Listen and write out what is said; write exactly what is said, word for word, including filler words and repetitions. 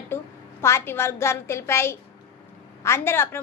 Party వర్గాలు తెలిపాయి. అందరూ.